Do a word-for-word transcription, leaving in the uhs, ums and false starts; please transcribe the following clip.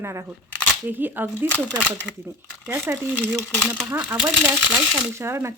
आहोत, तेही अगदी सोप्या पद्धतीने. त्यासाठी व्हिडिओ पूर्ण पहा, आवडल्यास लाईक आणि शेअर नक्की.